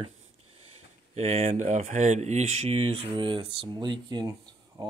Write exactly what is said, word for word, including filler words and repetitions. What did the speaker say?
And I've had issues with some leaking.